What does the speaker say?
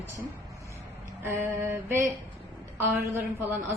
İçin. Ve ağrılarım falan.